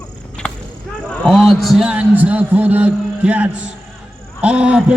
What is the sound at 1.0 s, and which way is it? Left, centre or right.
Speech, centre.